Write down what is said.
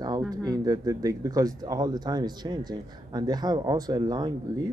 Out in the because all the time is changing, and they have also a long list.